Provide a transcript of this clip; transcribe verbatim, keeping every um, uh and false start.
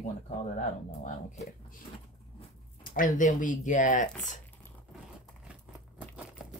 Want to call it. I don't know. I don't care. And then we got